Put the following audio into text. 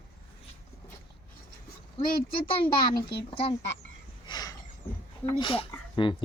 ఇచ్చుతంట, ఆమెకి ఇచ్చంట ఊరికే.